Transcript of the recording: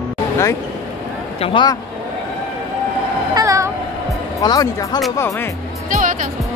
来，讲话。 Hello。我然后你讲 Hello 吧，我妹。这我要讲什么？